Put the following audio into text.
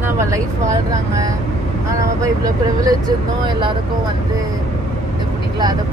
நம்ம லைஃப் வாழ்கிறாங்க. ஆனால் நம்ம போய் இவ்வளோ ப்ரிவிலேஜ் இருந்தும் எல்லாருக்கும் வந்து இது பிடிக்கல, அதை.